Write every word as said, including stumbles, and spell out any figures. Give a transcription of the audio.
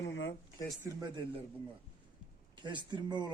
Kestirme derler buna. Kestirme.